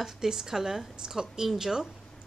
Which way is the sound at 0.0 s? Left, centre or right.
Centre.